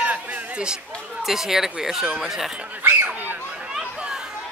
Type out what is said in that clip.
Het is heerlijk weer, zullen we maar zeggen.